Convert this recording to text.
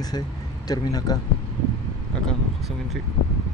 Termina acá. Acá, ¿no? Justamente.